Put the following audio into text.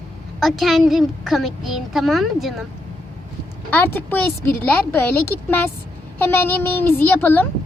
O kendi komikliğin, tamam mı canım? Artık bu espriler böyle gitmez. Hemen yemeğimizi yapalım.